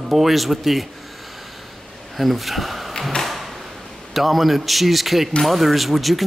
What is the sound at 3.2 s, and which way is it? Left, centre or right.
Drawer open or close, centre.